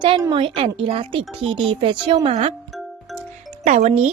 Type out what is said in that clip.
Moist and Elastic 3D Facial Mask แต่วันนี้